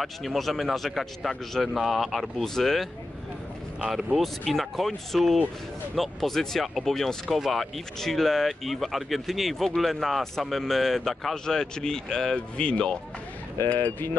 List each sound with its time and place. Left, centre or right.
0.0 s speech: centre
4.2 s speech: centre
12.4 s speech: left